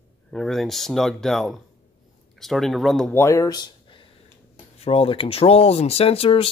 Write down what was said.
And everything's snugged down. Starting to run the wires for all the controls and sensors.